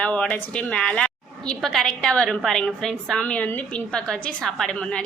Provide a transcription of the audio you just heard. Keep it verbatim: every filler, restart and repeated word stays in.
உடச்சிட்டு மேலே இப்போ கரெக்டாக வரும் பாருங்கள் ஃப்ரெண்ட்ஸ். சாமி வந்து பின்பக்கம் வச்சு சாப்பாடு முன்னாடி.